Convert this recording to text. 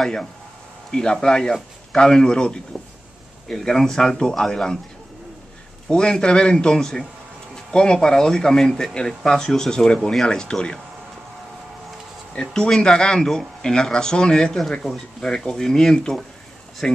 Y la playa cabe en lo erótico, el gran salto adelante. Pude entrever entonces cómo paradójicamente el espacio se sobreponía a la historia. Estuve indagando en las razones de este recogimiento.